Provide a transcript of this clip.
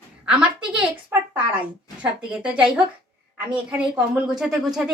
আমার থেকে এক্সপার্ট তারাই সব থেকে। তো যাই হোক, আমি এখানে এই কম্বল গোছাতে গোছাতে।